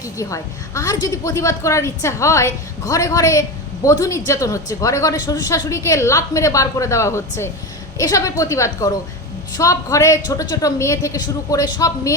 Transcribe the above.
কী কী হয়। আর যদি প্রতিবাদ করার ইচ্ছা হয়, ঘরে ঘরে বধূ নির্যাতন হচ্ছে, ঘরে ঘরে শ্বশুর শাশুড়িকে লাত মেরে বার করে দেওয়া হচ্ছে, এসবের প্রতিবাদ করো। সব ঘরে ছোট ছোট মেয়ে থেকে শুরু করে সব মেয়ে।